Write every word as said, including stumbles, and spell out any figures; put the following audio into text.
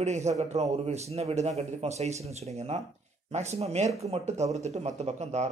வீடு சார் கட்டுறோம், ஒரு வீடு சின்ன வீடு தான் கட்டியிருக்கோம் சைஸ்ன்னு சொன்னீங்கன்னா மேக்ஸிமம் மேற்கு மட்டும் தவிர்த்துட்டு மற்ற பக்கம் தாராள.